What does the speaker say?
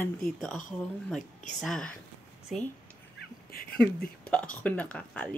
Andito ako mag-isa. See? Hindi pa ako nakakaligo.